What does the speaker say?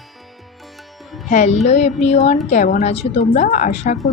Hello everyone, কেমন আছো তোমরা? আশা।